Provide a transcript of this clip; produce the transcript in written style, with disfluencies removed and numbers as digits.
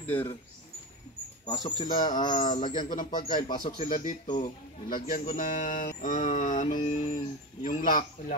Pasok sila, lagyan ko ng pagkain, pasok sila dito, nilagyan ko ng anong yung lock.